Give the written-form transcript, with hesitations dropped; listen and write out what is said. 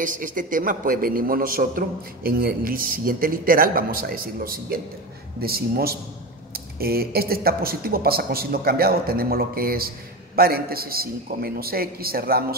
Es este tema, pues venimos nosotros en el siguiente literal, vamos a decir lo siguiente. Decimos, este está positivo, pasa con signo cambiado, tenemos lo que es paréntesis 5 menos x, cerramos.